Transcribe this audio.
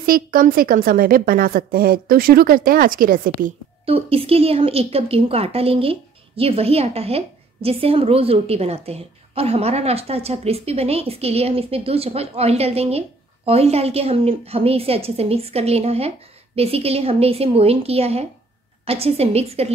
इसे कम से कम समय में बना सकते हैं। तो शुरू करते हैं आज की रेसिपी। तो इसके लिए हम 1 कप गेहूं का आटा लेंगे। ये वही आटा है जिससे हम रोज़ रोटी बनाते हैं और हमारा नाश्ता अच्छा क्रिस्पी बने इसके लिए हम इसमें 2 चम्मच ऑयल डाल देंगे। ऑयल डाल के हमें इसे अच्छे से मिक्स कर लेना है। बेसिकली हमने इसे मोइन किया है, अच्छे से मिक्स कर।